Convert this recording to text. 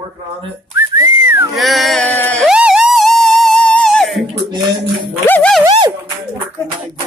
Working on it. Yeah! Super Ned.